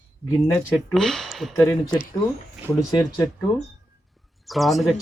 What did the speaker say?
గిన్నె చెట్టు, ఉత్తరేణి చెట్టు, పులిసేరు చెట్టు, కానుగ.